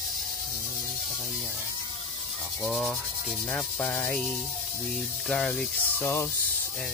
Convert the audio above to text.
Ayan sa kanya. Ako, tinapay with garlic sauce and